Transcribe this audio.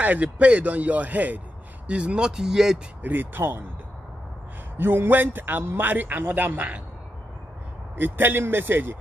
Price paid on your head is not yet returned. You went and married another man. A telling message.